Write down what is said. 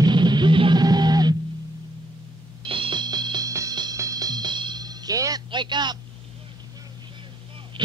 Kent, wake up.